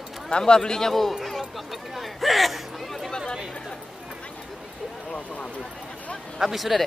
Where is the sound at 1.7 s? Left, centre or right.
Centre.